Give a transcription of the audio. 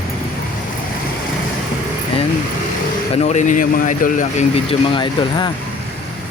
Ayan. Panoorin ninyo mga idol aking video mga idol ha.